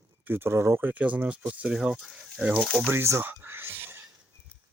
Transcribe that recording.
1,5 року, як я за ним спостерігав, я його обрізав.